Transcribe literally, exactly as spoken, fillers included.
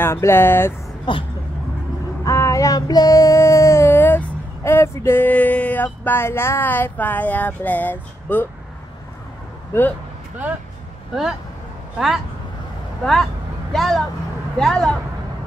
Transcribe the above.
Am blessed. I am blessed. Every day of my life I am blessed. But, but, but, but, but, but, yellow, yellow.